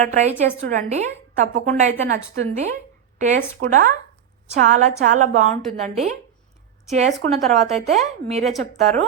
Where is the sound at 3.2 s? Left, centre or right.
Right.